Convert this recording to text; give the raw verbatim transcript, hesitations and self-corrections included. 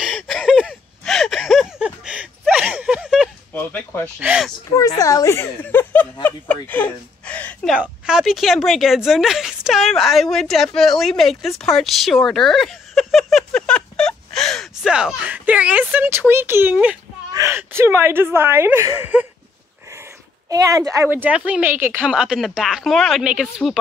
Well, the big question is, can Poor Sally. Happy get in? Can Happy break in? No, Happy can't break in. So next time I would definitely make this part shorter. So there is some tweaking to my design. And I would definitely make it come up in the back more. I would make it swoop